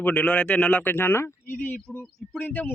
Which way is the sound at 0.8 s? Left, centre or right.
Left.